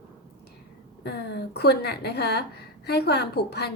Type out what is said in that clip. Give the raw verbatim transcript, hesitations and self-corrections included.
คุณน่ะนะคะให้ความผูกพัน